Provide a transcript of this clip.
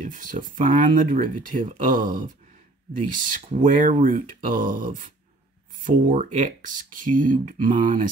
So find the derivative of the square root of 4x cubed minus